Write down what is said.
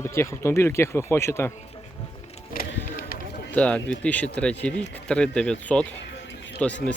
Таких автомобілів, яких ви хочете. Так, 2003 рік, 3900, 170.